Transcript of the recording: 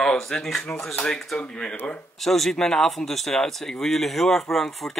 Nou, als dit niet genoeg is, weet ik het ook niet meer hoor. Zo ziet mijn avond dus eruit. Ik wil jullie heel erg bedanken voor het